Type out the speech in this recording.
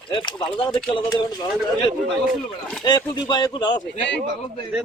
ভালো জায়গা দেখতে। ভালো ছিল। এ কুলদীপ ভাই, একটু ভালো আছে। ভালো।